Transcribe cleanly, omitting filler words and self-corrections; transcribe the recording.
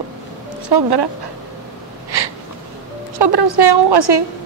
Sobra. Sobrang saya ko kasi.